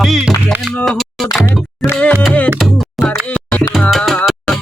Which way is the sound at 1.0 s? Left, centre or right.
Centre.